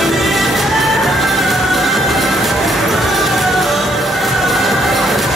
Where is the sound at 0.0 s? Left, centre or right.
Centre.